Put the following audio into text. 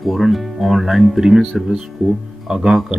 फ़ौरन online premium service को आगाह।